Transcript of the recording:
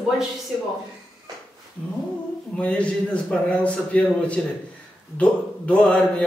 Больше всего? Ну, в моей жизни понравился в первую очередь. До армии.